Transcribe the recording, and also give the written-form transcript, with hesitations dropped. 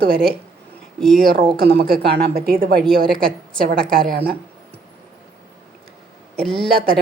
വരെ ഈ റോക്ക് നമുക്ക് കാണാൻ പറ്റി. ഇത് വഴിയോര കച്ചവടക്കാരാണ്. എല്ലാ തരം.